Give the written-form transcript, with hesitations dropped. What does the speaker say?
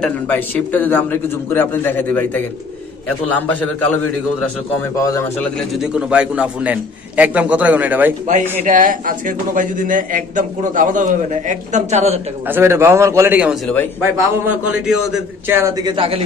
ভাই শেপটা যদি আমরা একটু জুম করে আপনি দেখাই দিই ভাই, দেখেন এত লম্বা শেপের কালো বিউটি কবুতর আসলে কমে পাওয়া যায় মাশাআল্লাহ দিলে। যদি কোনো ভাই কোনো আপু নেন একদম কত টাকা এটা ভাই? ভাই এটা আজকে কোনো ভাই যদি নেয় একদম কোনো দামাদামি হবে না, একদম 4000 টাকা। আচ্ছা ভাই, এটা বাবা মার কোয়ালিটি কেমন ছিল ভাই? ভাই বাবা মার কোয়ালিটি ওদের চেহারা দিকে তাকালে।